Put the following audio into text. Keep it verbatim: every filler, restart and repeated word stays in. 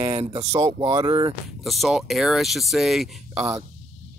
And the salt water, the salt air, I should say, uh,